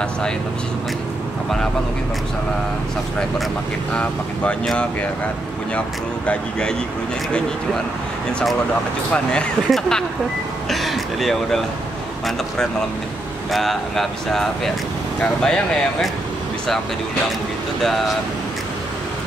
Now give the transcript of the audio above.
Rasain tapi sih sumpah sih, kapan-kapan mungkin kalau misalnya subscriber makin up, makin banyak ya kan, punya kru, gaji-gaji krunya ini gaji cuman insya Allah doa kecupan ya. Jadi ya udahlah, mantep, keren malam ini. Nggak bisa apa ya, nggak kebayang ya, ya bisa sampai diundang begitu dan.